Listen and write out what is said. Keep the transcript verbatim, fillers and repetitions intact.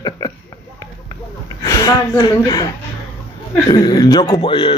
Nda gollo jiɗɗa. Jokku.